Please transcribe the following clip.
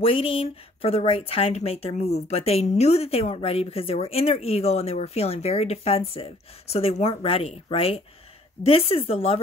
Waiting for the right time to make their move, but they knew that they weren't ready because they were in their ego and they were feeling very defensive. So they weren't ready, right? This is the Lover.